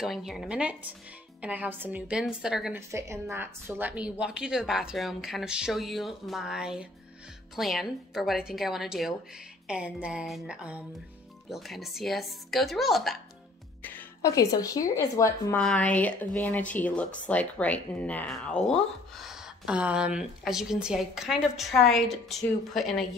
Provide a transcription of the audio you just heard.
going here in a minute. And I have some new bins that are gonna fit in that. So let me walk you through the bathroom, kind of show you my plan for what I think I wanna do. And then you'll kind of see us go through all of that. Okay, so here is what my vanity looks like right now. As you can see, I kind of tried to put in a